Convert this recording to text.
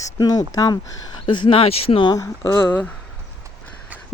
Ну, там значно.